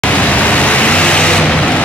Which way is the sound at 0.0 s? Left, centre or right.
Left.